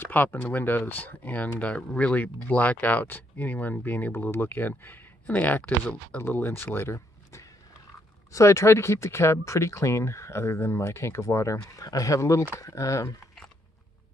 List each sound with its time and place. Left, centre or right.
0.0 s speech: left